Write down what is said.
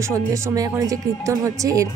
সন্ধ্যের সময় এখন যে কীর্তন হচ্ছে।